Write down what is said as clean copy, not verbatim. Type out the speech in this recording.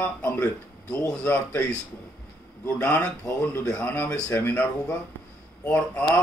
अमृत 2023 को गुरु नानक भवन लुधियाना में सेमिनार होगा और आप।